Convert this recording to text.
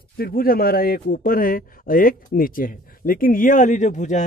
त्रिभुज हमारा एक ऊपर है और एक नीचे है, लेकिन ये वाली जो भुजा